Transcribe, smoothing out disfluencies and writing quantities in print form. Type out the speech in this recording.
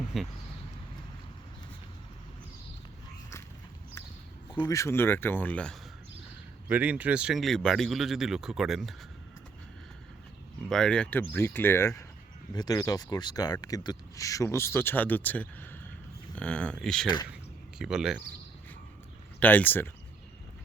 খুবই সুন্দর একটা মহল্লা। ভেরি ইন্টারেস্টিংলি বাড়িগুলো যদি লক্ষ্য করেন, বাইরে একটা ব্রিক লেয়ার, ভেতরে তো অফকোর্স কাঠ, কিন্তু সমস্ত ছাদ হচ্ছে ইসের, কি বলে, টাইলসের।